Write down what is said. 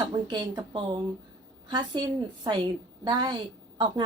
กับกางเกงกระโปรงผ้าซิ่นใส่ได้ออกงาน